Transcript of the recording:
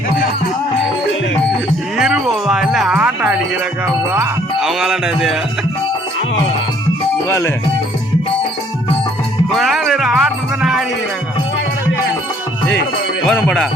இருவோவா இல்ல ஆட்டம் அடிக்கிறாங்க அவங்க. அவங்க ஆளாண்டா இது. உங்காளு. கொஞ்ச நேரம் இரு, ஆட்டம் தானே ஆடிக்கிறாங்க. ஏய், ஓரம் போடா.